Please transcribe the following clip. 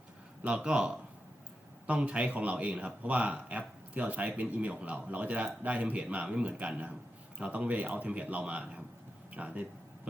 เราก็ ต้องใช้ของเราเองนะครับ เพราะว่าแอปที่เราใช้เป็นอีเมลของเรา เราก็จะได้ template มาไม่เหมือนกันนะครับ เราต้องไปเอา template เรามานะครับ ใน